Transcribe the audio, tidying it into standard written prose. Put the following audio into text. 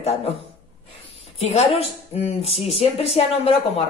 Fijaros, si siempre se ha nombrado como a